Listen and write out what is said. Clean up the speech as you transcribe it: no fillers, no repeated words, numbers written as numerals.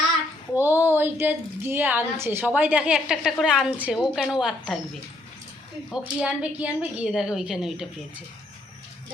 ও ওইটা গিয়ে আনছে, সবাই দেখে একটা একটা করে আনছে, ও কেন বাদ থাকবে? ও কি আনবে কি আনবে, গিয়ে দেখে ওইখানে ওইটা পেয়েছে।